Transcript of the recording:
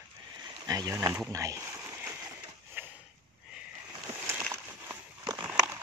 Ai giờ 5 phút này.